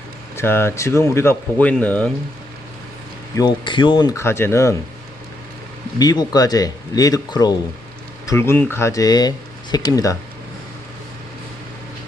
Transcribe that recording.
자, 지금 우리가 보고 있는 요 귀여운 가재는 미국 가재, red claw, 붉은 가재의 새끼입니다.